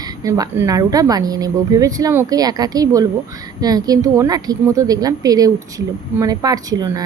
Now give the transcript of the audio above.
নাড়ুটা বানিয়ে নেব। ভেবেছিলাম ওকে একাকেই বলবো, কিন্তু ও না ঠিক মতো দেখলাম পেরে উঠছিল, মানে পারছিল না।